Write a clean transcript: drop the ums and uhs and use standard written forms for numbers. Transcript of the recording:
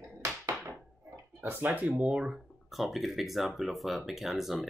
A slightly more complicated example of a mechanism